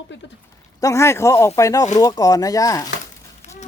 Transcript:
ต้องให้เขาออกไปนอกรั้วก่อนนะย่า